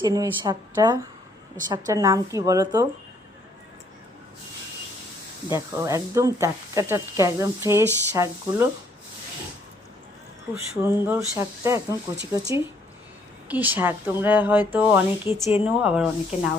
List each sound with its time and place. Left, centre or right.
0.0 s speech: centre
5.5 s speech: centre
10.5 s speech: centre
12.1 s speech: right
13.5 s speech: centre